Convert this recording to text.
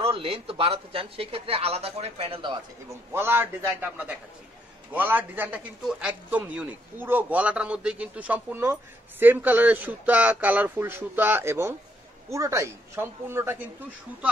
Length বাড়াতে চান সেক্ষেত্রে আলাদা করে প্যানেল দেওয়া আছে। এবং গলার ডিজাইনটা আমরা দেখাচ্ছি, গলার ডিজাইনটা কিন্তু একদম ইউনিক। পুরো গলাটার মধ্যেই কিন্তু সম্পূর্ণ সেম কালারের সুতা, কালারফুল সুতা এবং পুরোটাই সম্পূর্ণটা কিন্তু সুতা।